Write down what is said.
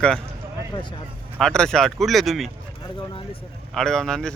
का? 1808. 1808. कुठले तुम्ही? आडगाव नांदे. आडगाव नांदे.